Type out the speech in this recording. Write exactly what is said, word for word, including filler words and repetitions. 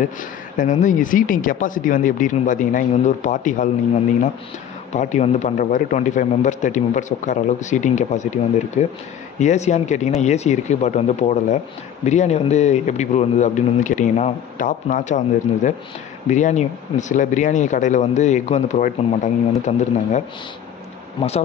தென் வந்து இங்கே seating capacity வந்து எப்படி இருக்குன்னு பார்த்தீங்கன்னா, இங்கே வந்து ஒரு பார்ட்டி ஹால் நீங்கள் வந்தீங்கன்னா பார்ட்டி வந்து பண்ணுற மாதிரி twenty five members thirty members உட்கார அளவுக்கு சீட்டிங் கெப்பாசிட்டி வந்து இருக்குது. ஏசியான்னு கேட்டிங்கன்னா ஏசி இருக்குது, பட் வந்து போடலை. பிரியாணி வந்து எப்படி ப்ரோ இருந்தது அப்படின்னு வந்து கேட்டிங்கன்னா டாப் நாச்சாக வந்து இருந்தது. பிரியாணி சில பிரியாணி கடையில் வந்து எக் வந்து ப்ரொவைட் பண்ண மாட்டாங்க, இங்கே வந்து தந்திருந்தாங்க. மசாலா.